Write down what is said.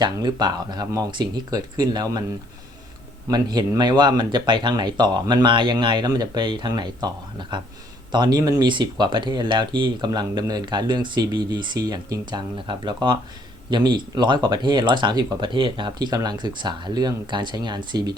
จังหรือเปล่านะครับ มองสิ่งที่เกิดขึ้นแล้วมันเห็นไหมว่ามันจะไปทางไหนต่อ มันมายังไงแล้วมันจะไปทางไหนต่อนะครับ ตอนนี้มันมี 10 กว่าประเทศแล้วที่กำลังดำเนินการเรื่อง CBDC อย่างจริงจังนะครับ แล้วก็ยังมีอีก100กว่าประเทศ 130 กว่าประเทศนะครับ ที่กำลังศึกษาเรื่องการใช้งาน CBDC.